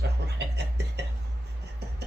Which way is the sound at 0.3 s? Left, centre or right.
Right.